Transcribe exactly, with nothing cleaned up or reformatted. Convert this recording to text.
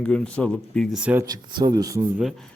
Görüntüsü alıp bilgisayar çıktısı alıyorsunuz ve